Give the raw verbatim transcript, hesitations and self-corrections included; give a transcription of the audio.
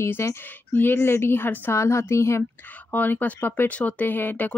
चीज़ है। ये लेडी हर साल आती हैं और इनके पास पपेट्स होते हैं। डेकोरेशन।